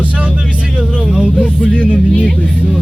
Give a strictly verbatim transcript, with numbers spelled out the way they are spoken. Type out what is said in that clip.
Ще одне весілля зробимо. На одну коліно мені, то й все.